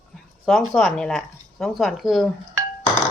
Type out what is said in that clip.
สองช้อนนี่แหละ สองช้อนครึ่ง